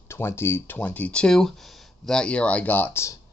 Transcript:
2022. That year I got